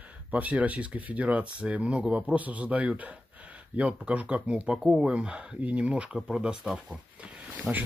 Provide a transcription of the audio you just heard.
По всей Российской Федерации много вопросов задают. Я вот покажу, как мы упаковываем, и немножко про доставку. Значит,